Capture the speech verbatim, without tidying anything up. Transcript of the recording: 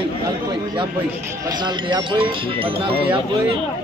నలభై, యాభై, పద్నాలుగు యాభై, పద్నాలుగు యాభై.